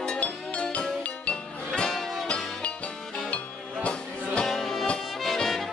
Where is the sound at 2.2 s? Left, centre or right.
Left.